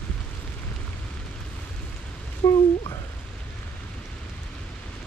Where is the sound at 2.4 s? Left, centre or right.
Left.